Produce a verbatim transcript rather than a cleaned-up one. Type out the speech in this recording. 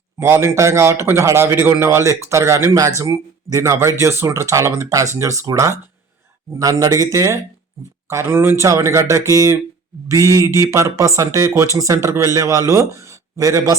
Morning time కాబట్టి కొంచెం హడావిడిగా ఉన్న వాళ్ళు ఎక్కుతారు, కానీ మ్యాక్సిమం దీన్ని అవాయిడ్ చేస్తూ ఉంటారు చాలామంది ప్యాసింజర్స్ కూడా. నన్ను అడిగితే కర్నూలు నుంచి అవనిగడ్డకి బీఈడి పర్పస్ అంటే కోచింగ్ సెంటర్కి వెళ్ళే వాళ్ళు వేరే బస్.